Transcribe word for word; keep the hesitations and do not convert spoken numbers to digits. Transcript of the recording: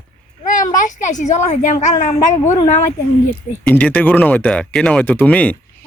না, আমরা আজকে আসি জলা হয়ে যাম, কারণ আমরা গরু নামাইতে ইন্ডিয়াতে। ইন্ডিয়াতে গরু নামাইতা? কে নামাইতো, তুমি?